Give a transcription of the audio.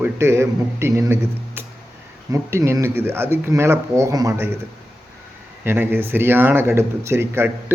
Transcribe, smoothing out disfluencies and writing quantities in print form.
போயிட்டு முட்டி நின்றுக்குது, முட்டி நின்றுக்குது. அதுக்கு மேலே போக மாட்டேங்குது. எனக்கு சரியான கடுப்பு. சரி கட்டு.